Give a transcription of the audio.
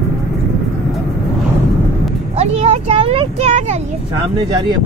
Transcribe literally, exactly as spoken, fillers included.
और ये सामने क्या चलिए? सामने जा रही है।